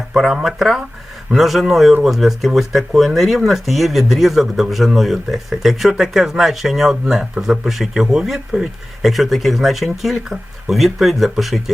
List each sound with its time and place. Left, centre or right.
0.1 s speech: centre